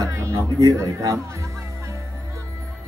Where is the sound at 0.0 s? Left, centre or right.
Right.